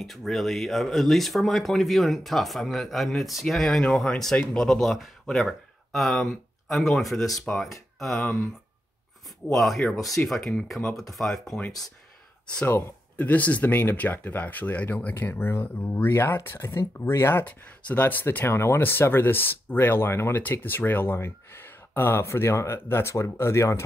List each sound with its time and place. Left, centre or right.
0.0 s speech: centre
8.1 s speech: left
9.5 s speech: centre
13.1 s speech: left
15.1 s speech: left